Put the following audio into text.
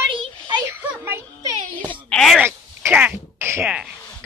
I hurt my face. Eric.